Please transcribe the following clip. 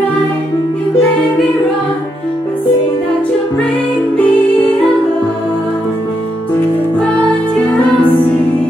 Right, you may be wrong, but say that you'll bring me along to the world you see.